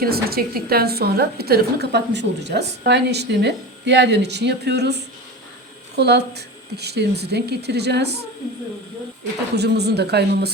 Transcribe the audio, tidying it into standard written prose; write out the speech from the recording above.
Makinesini çektikten sonra bir tarafını kapatmış olacağız. Aynı işlemi diğer yan için yapıyoruz. Kol alt dikişlerimizi denk getireceğiz. Etek ucumuzun da kaymaması.